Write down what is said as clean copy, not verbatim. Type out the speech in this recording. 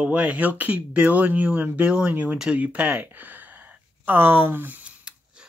Away. He'll keep billing you and billing you until you pay.